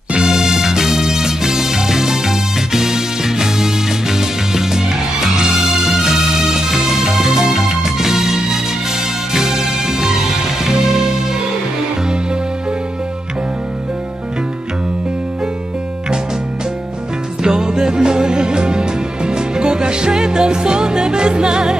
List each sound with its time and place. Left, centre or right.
0.2 s music: centre
5.2 s music: centre
17.4 s music: centre